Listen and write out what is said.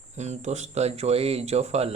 অন্তস্থ জয়ে জফলা।